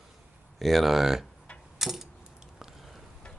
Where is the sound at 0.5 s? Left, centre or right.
Centre.